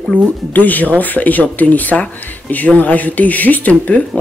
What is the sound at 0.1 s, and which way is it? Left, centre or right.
Speech, left.